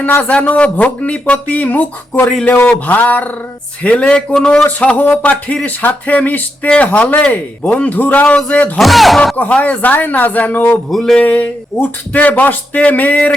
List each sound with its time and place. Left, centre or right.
0.2 s music: left
4.4 s a man's voice: centre
4.6 s music: left
8.8 s speech: centre
9.4 s music: left
10.9 s a man's voice: centre
11.2 s music: left